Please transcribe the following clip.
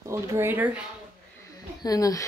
Old grater and a